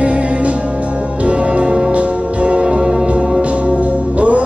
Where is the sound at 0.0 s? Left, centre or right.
Right.